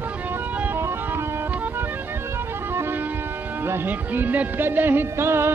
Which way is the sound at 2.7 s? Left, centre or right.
Right.